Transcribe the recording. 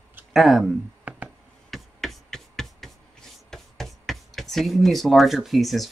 So you can use larger pieces.